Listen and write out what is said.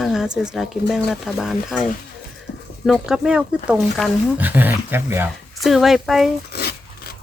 างหาซื้อสลากกินแบ่งรัฐบาลไทย นกกับแมวคือตรงกันหึ จักเดียว ซื้อไว้ไป